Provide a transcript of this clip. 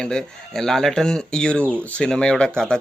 ലാലേട്ടൻ ഈ ഒരു സിനിമയുടെ കഥ